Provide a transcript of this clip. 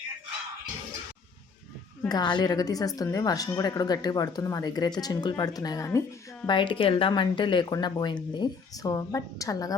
గాలి ఇరగతీసేస్తుంది. వర్షం కూడా ఎక్కడో గట్టిగా పడుతుంది. మా దగ్గర అయితే చినుకులు పడుతున్నాయి కానీ బయటికి వెళ్దామంటే లేకుండా పోయింది. సో బట్ చల్లగా.